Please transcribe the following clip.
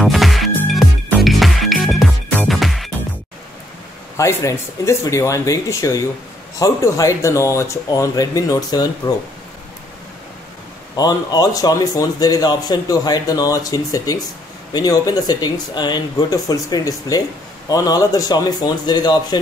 Hi friends, in this video I am going to show you how to hide the notch on Redmi Note 7 Pro. On all Xiaomi phones there is an option to hide the notch in settings. When you open the settings and go to full screen display, on all other Xiaomi phones there is an option